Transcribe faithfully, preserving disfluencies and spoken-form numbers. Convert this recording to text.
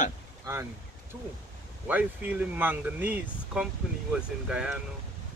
And two, why you feel the manganese company was in Guyana?